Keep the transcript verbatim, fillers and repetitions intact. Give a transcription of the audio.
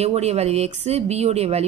ஏவோடைய value X, பியோடைய value.